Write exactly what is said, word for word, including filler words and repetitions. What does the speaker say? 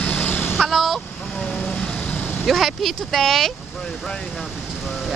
Hello. Hello. You happy today? I'm very, very happy today.